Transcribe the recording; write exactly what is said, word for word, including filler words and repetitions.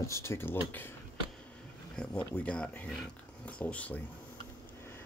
Let's take a look at what we got here closely.